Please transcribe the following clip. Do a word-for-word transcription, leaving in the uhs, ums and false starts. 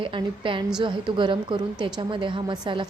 आणि पॅन जो आहे तो गरम करून त्याच्यामध्ये हा मसाला.